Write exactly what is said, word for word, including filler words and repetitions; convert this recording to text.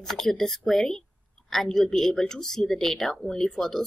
Execute this query and you'll be able to see the data only for those.